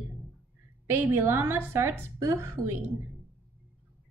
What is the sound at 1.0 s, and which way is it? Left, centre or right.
A woman's voice, right.